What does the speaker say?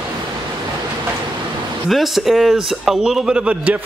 This is a little bit of a different